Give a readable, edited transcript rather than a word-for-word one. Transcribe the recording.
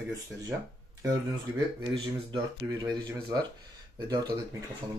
Göstereceğim. Gördüğünüz gibi vericimiz, dörtlü bir vericimiz var ve 4 adet mikrofonumuz.